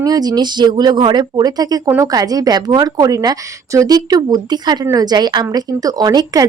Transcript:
জিনিস যেগুলো ঘরে পড়ে থাকে, কোনো কাজেই ব্যবহার করি না, যদি একটু বুদ্ধি খাটানো যায় আমরা কিন্তু অনেক কাজ।